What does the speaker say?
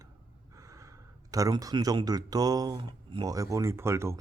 다른 품종들도 뭐 에보니 펄도.